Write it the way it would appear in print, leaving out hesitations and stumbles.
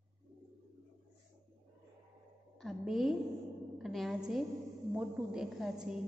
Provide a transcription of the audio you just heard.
આ બે અને આ જે મોટું દેખાશે.